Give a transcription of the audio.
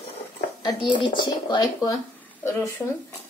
আর দিয়ে দিচ্ছি কয়েক কোয়া রসুন।